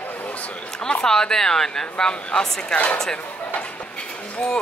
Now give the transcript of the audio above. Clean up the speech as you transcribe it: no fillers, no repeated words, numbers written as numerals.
Doğru söylüyorsun. Ama sade yani. Ben az şekerli içerim. Bu